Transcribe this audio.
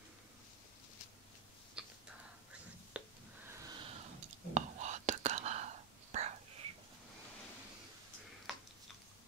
First, a watercolor brush.